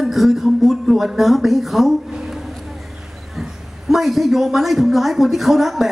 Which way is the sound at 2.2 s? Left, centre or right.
Centre.